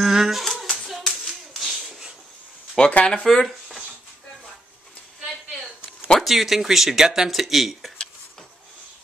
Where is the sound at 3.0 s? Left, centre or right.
Left.